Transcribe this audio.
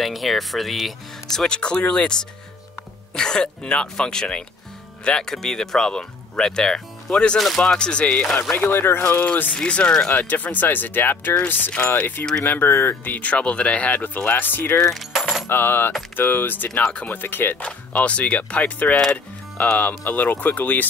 Thing here for the switch. Clearly it's not functioning. That could be the problem right there. What is in the box is a regulator hose. These are different size adapters. If you remember the trouble that I had with the last heater, those did not come with the kit. Also, you got pipe thread, a little quick release.